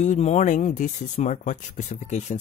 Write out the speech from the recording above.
Good morning, this is smartwatch specifications.